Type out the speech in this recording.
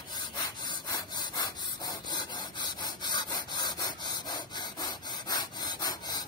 (no speech)